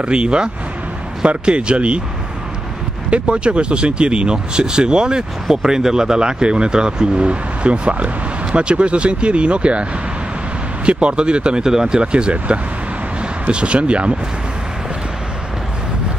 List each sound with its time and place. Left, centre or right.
0.0 s speech: right
3.1 s speech: right
7.2 s speech: right
10.9 s speech: right
11.6 s speech: centre
12.0 s speech: right